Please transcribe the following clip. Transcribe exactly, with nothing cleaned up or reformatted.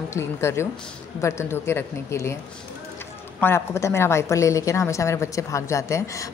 Clean कर रही हूँ बर्तन धो के रखने के लिए। और आपको पता है मेरा वाइपर ले लेके ना हमेशा मेरे बच्चे भाग जाते हैं।